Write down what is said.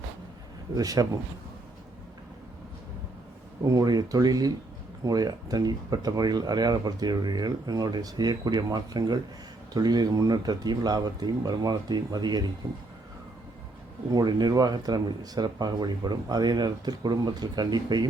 ரிஷபம், உங்களுடைய தொழிலில் உங்களுடைய தனிப்பட்ட முறையில் அடையாளப்படுத்துகிறீர்கள். உங்களுடைய செய்யக்கூடிய மாற்றங்கள் தொழிலில் முன்னேற்றத்தையும் லாபத்தையும் வருமானத்தையும் அதிகரிக்கும். உங்களுடைய நிர்வாகத் திறமை சிறப்பாக வெளிப்படும். அதே நேரத்தில் குடும்பத்தில் கண்டிப்பையும்.